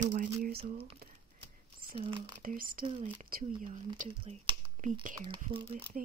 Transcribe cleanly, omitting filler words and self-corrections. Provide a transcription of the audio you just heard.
1 years old, so they're still like too young to like be careful with things.